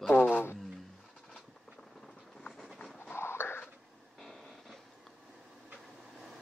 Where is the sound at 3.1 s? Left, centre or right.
Left.